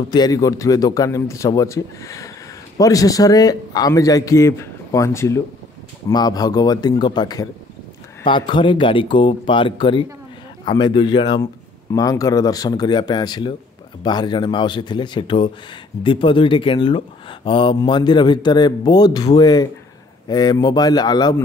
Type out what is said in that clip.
ତିଆରି କରୁଥିବେ ଦୋକାନ, ଏମିତି ସବୁ ଅଛି। ପରିଶେଷରେ ଆମେ ଯାଇକି ପହଞ୍ଚିଲୁ ମା ଭଗବତୀଙ୍କ ପାଖରେ। ଗାଡ଼ିକୁ ପାର୍କ କରି ଆମେ ଦୁଇ ଜଣ ମାଆଙ୍କର ଦର୍ଶନ କରିବା ପାଇଁ ଆସିଲୁ। ବାହାରେ ଜଣେ ମାଉସୀ ଥିଲେ, ସେଠୁ ଦୀପ ଦୁଇଟି କିଣିଲୁ। ମନ୍ଦିର ଭିତରେ ବୋଧ ହୁଏ ମୋବାଇଲ ଆଲାଉ।